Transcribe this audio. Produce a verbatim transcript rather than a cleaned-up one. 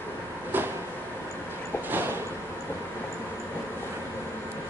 (no speech)